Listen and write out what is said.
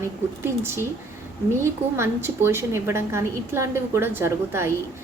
గుర్తించి మీకు మంచి పొజిషన్ ఇవ్వడం కానీ ఇట్లాంటివి కూడా జరుగుతాయి.